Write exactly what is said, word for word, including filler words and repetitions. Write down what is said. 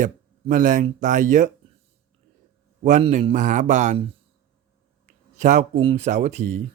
ยบแมลงตายเยอะ วันหนึ่งมหาบาล ชาวกรุงสาวัตถี